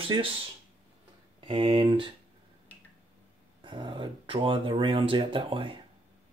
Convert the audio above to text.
This and dry the rounds out that way.